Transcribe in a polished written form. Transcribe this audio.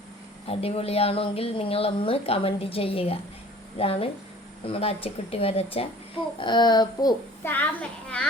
അടിപൊളിയാണെങ്കിൽ നിങ്ങളൊന്ന് കമൻറ്റ് ചെയ്യുക. ഇതാണ് നമ്മുടെ അച്ചുക്കുട്ടി വരച്ച പൂ.